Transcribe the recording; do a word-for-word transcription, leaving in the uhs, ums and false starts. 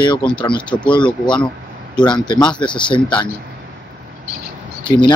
Contra nuestro pueblo cubano durante más de sesenta años. Criminales.